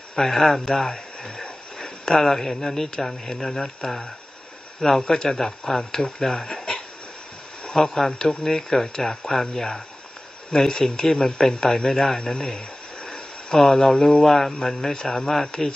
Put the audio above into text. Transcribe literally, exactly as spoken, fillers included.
ไปห้ามได้ ถ้าเราเห็นอนิจจังเห็นอนัตตา เราก็จะดับความทุกข์ได้ เพราะความทุกข์นี้เกิดจากความอยาก ในสิ่งที่มันเป็นไปไม่ได้นั่นเอง พอเรารู้ว่ามันไม่สามารถที่